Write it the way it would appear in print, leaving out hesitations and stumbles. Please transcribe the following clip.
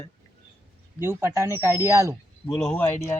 જેવું પટાને એક આઈડિયા આલું. બોલો, હું આઈડિયા?